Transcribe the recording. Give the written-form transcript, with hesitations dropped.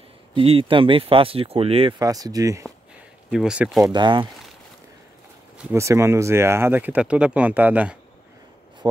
E também fácil de colher, fácil de você podar, de você manusear. A daqui tá toda plantada.